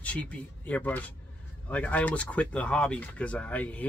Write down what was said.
Cheapy airbrush. Like, I almost quit the hobby because I